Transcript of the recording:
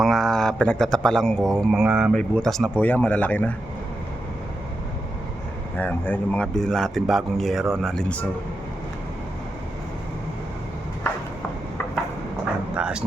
Mga pinagtatapalan ko, mga may butas na po yan, malalaki na. Ayan, ayan yung mga binili natin bagong yero na linso. Ayan, taas.